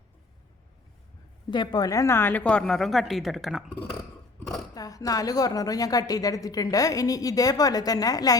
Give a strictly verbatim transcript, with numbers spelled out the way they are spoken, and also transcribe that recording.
ഇതേപോലെ നാല് കോർണറും കട്ട് ചെയ്തെടുക്കണം. നാല് കോർണറും ഞാൻ കട്ട് ചെയ്തെടുത്തിട്ടുണ്ട്. ഇനി ഇതേപോലെ തന്നെ ലൈൻ.